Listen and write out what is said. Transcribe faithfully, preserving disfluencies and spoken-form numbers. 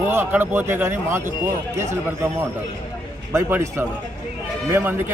అక్కడ పోతే కానీ మాకు కో- కేసులు పెడతాము అంటారు, భయపడిస్తాడు. మేము అందుకే.